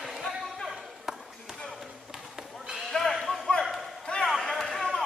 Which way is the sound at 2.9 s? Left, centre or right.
Centre.